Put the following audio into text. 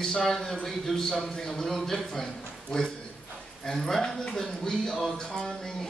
Decided that we do something a little different with it. And rather than we are climbing